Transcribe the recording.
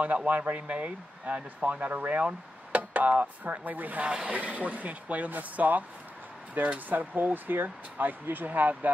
That line already made and just following that around. Currently we have a 14-inch blade on this saw. There's a set of holes here. I usually have